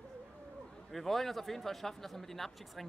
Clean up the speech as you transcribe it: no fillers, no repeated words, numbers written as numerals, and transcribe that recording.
Wir wollen es auf jeden Fall schaffen, dass man mit den Nubchix rein